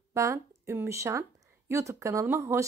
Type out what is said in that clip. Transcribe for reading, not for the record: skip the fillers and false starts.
Ben Ümmüşen. YouTube kanalıma hoş